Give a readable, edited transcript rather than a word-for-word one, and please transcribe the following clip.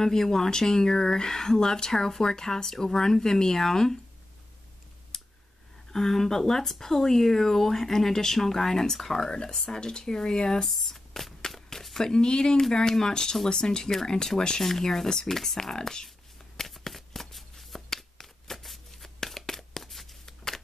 Of you watching your Love Tarot forecast over on Vimeo. But let's pull you an additional guidance card, Sagittarius. But needing very much to listen to your intuition here this week, Sag.